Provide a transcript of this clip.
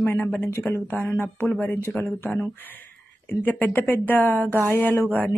భరించగలుగుతాను, నొప్పులు భరించగలుగుతాను. ఇంత పెద్ద పెద్ద గాయాలు కానీ.